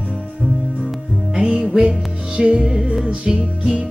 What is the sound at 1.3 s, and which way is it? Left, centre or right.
Music, right.